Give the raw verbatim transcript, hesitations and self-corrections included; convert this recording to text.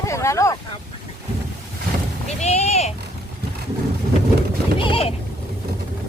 ถึงแล้วลูก บีบี บีบี